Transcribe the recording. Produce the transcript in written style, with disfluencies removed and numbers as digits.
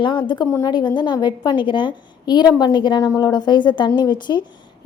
அதுக்கு முன்னாடி வந்து நான் வெட் பண்ணிக்கிறேன், ஈரம் பண்ணிக்கிறேன் நம்மளோட ஃபேஸை தண்ணி வச்சு.